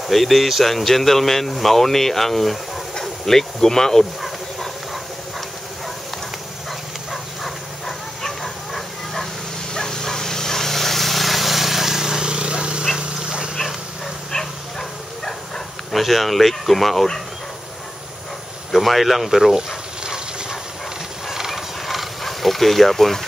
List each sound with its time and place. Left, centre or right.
0.1 s speech: centre
4.0 s dog: centre
7.4 s bow-wow: centre
9.8 s vehicle: centre; by 12.8 s right
13.0 s dog: right
14.3 s dog: centre
18.7 s speech: centre
20.0 s dog: centre
21.3 s a sound: centre